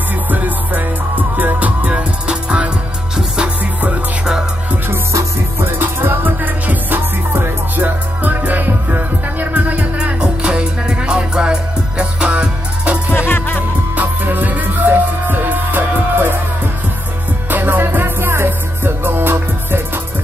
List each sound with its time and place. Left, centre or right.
0.3 s music: right
5.6 s music: right
13.1 s music: left
13.9 s music: right
17.5 s music: right